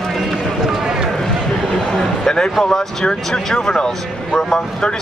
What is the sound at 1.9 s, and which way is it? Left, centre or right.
Speech, centre.